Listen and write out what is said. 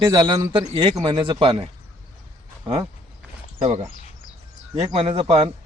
झाल्यानंतर एक महिन्याचं पान आहे. हां, हे बघा, एक महिन्याचं पान.